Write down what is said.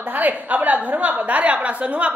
પધારે, આપણા ઘરમાં પધારે, આપણા સંઘમાં.